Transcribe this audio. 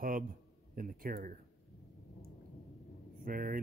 Hub in the carrier. Very